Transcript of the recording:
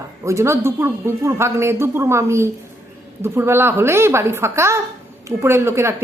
ওই জন্য দুপুর দুপুর ভাগ্নে, দুপুর মামি, দুপুরবেলা হলেই বাড়ি ফাঁকা, উপরের লোকেরা।